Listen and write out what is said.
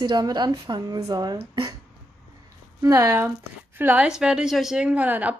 Sie damit anfangen soll. Naja, vielleicht werde ich euch irgendwann ein